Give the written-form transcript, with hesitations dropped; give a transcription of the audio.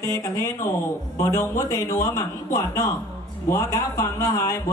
Deix ga'hlen oc, mbu'ndongx wuov deix ninh mbuo mangc mv buatc nor, mbuo nqa'haav fangx la'haaix, mbuo